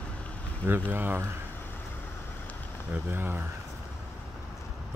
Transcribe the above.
There they are. There they are.